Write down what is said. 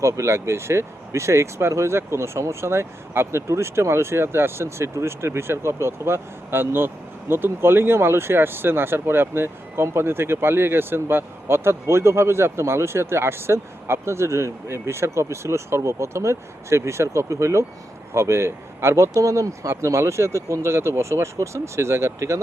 Copy লাগবে। সে visa expire হয়ে যাক, কোনো সমস্যা নাই। আপনি ট্যুরিস্টে মালয়েশিয়াতে আসছেন, সেই ট্যুরিস্টের ভিসার কপি, অথবা নতুন কলিংয়ে মালয়েশিয়া আসছেন, আসার পরে আপনি কোম্পানি থেকে পালিয়ে গেছেন, বা অর্থাৎ বৈধভাবে যে আপনি মালয়েশিয়াতে আসছেন, আপনার যে ভিসার কপি ছিল সর্বপ্রথমের, সেই ভিসার কপি হইলেও হবে। আর বর্তমানে আপনি মালয়েশিয়াতে কোন জায়গাতে বসবাস করছেন সেই জায়গার ঠিকানা।